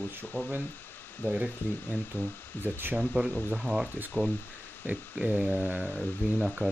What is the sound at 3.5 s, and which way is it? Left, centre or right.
Speech, centre.